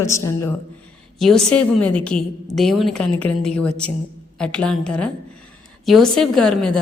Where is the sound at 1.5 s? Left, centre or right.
Left.